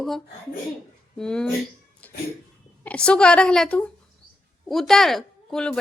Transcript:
શું કરે લે તું? ઉતાર કુલ.